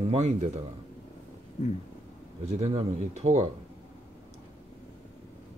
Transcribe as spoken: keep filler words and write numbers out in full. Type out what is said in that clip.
엉망인데다가 음. 어찌 됐냐면 이 토가.